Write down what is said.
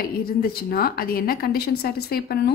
இருந்துச்சுன்னா அது என்ன கண்டிஷன் சாட்டிஸ்ஃபை பண்ணணும்?